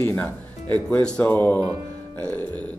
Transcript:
E questo.